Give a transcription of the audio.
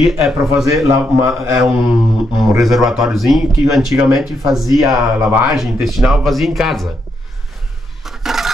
É para fazer lá um reservatóriozinho que antigamente fazia lavagem intestinal, fazia em casa.